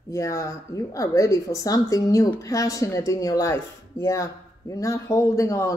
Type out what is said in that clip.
Yeah, you are ready for something new, passionate in your life. Yeah, you're not holding on.